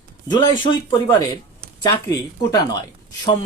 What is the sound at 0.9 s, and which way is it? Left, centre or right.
Speech, centre.